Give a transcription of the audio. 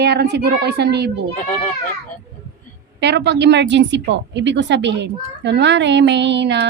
Bayaran siguro ko 1,000. Pero pag emergency po, ibig ko sabihin, kunwari may na